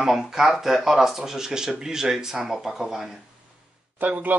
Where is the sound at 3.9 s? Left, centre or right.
Right.